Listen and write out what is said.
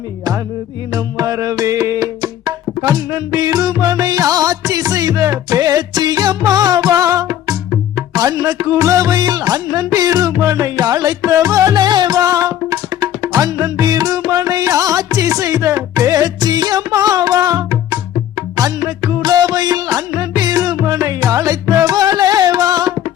அனுதினம் வரவே. கண்ணன் திருமனை ஆட்சி செய்த பேச்சியம்மாவா, அன்ன குலவையில் அண்ணன் திருமனை அழைத்தவளேவா. அண்ணன் திருமனை ஆட்சி செய்த பேச்சியம்மாவா, அன்ன குலவையில் அண்ணன் திருமனை அழைத்தவளேவா.